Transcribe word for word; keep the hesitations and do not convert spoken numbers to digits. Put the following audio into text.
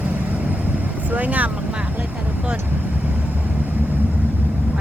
สวยงามมาก ๆ เลยค่ะทุกคน.